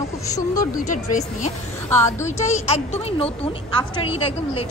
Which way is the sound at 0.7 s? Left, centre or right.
Left.